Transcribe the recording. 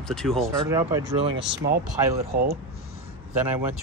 The two holes. Started out by drilling a small pilot hole. Then I went to